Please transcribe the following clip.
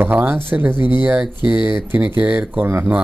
Los avances les diría que tienen que ver con las nuevas